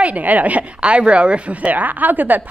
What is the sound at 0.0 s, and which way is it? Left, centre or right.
Speech, right.